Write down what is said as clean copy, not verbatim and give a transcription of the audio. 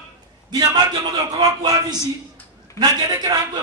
Nginya mambia magĩũka gwaku wabici na ngĩandĩkĩra hakuhĩ.